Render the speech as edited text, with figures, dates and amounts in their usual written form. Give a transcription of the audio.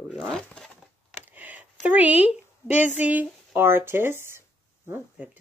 Here we are. Three busy artists. Oh, they've